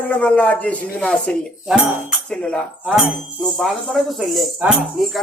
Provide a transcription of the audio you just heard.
మళ్ళా చేసింది నా చెల్లి. చెల్లెలా, నువ్వు బాధపడకు చెల్లె. నీ.